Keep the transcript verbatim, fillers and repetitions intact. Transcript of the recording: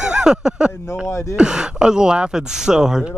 I had no idea. I was laughing so hard.